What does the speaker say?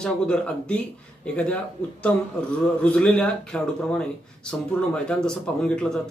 अगोदर अगदी एखाद्या उत्तम रुजलेल्या खेळाडूप्रमाणे संपूर्ण मैदान जसं पाहून घेतलं जातं.